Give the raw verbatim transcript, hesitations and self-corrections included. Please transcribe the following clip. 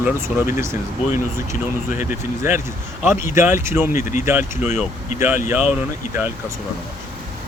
Sorabilirsiniz. Boyunuzu, kilonuzu, hedefinizi, herkes. Abi ideal kilom nedir? İdeal kilo yok. İdeal yağ oranı, ideal kas oranı var.